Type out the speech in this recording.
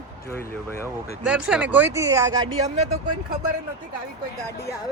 જોઈ લ્યો ભાઈ, આવો કંઈક. દર્શને ગોઈતી આ ગાડી, અમને તો કોઈને ખબર નથી કે આવી કોઈ ગાડી આવે.